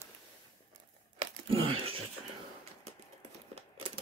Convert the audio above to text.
No jeszcze.